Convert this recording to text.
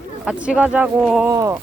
같이 가자고.